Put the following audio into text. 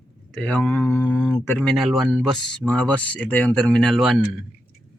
Ito yung Terminal 1, boss, mga boss. Ito yung Terminal 1.